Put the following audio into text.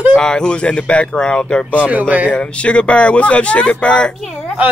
All right, who's in the background there bumming? Look at him. Sugar Bear, what's up, Sugar Bear? Oh,